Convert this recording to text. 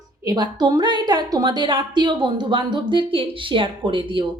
এবার তোমরা এটা তোমাদের আত্মীয় বন্ধুবান্ধবদেরকে শেয়ার করে দিও।